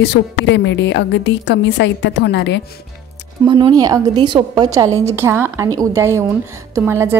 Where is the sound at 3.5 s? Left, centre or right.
Centre.